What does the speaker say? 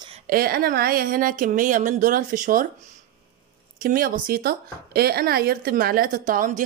أنا معايا هنا كمية من ذرة الفشار، كمية بسيطة. أنا عيرت بمعلقة الطعام دي.